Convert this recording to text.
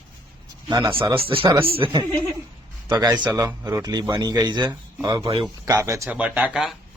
ના ના, સરસ છે, સરસ છે. તો ગાઈસ, ચલો, રોટલી બની ગઈ છે. હવે ભાઈ કાપે છે બટાકા.